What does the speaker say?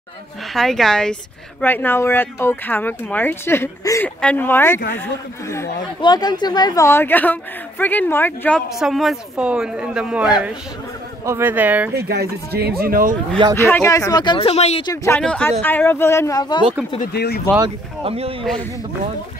Hi guys, right now we're at Oak Hammock Marsh and Mark. Hey guys, welcome to the vlog. Welcome to my vlog. Freaking Mark dropped someone's phone in the marsh over there. Hey guys, it's James, you know, we out here. Hi guys, welcome to my YouTube channel at Ira Villanueva. Welcome to the daily vlog. Amelia, you want to be in the vlog?